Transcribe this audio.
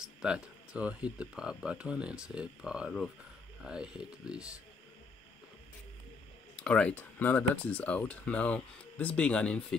Start. So hit the power button and say power off. I hate this. All right, now that that is out, now this being an